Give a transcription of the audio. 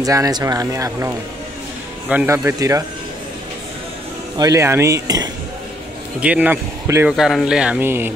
जानेछौँ हामी आफ्नो गन्तव्यतिर। अहिले हामी गेट नखुलेको कारणले हामी।